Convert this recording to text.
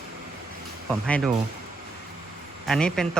ผมให้ดู อันนี้เป็น